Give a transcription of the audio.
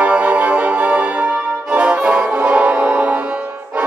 (no speech)